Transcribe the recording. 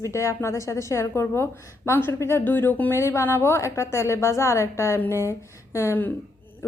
আপনাদের সাথে শেয়ার করব। মাংসের পিঠা দুই রকমেরই বানাবো, একটা তেলে ভাজা আর একটা এমনি।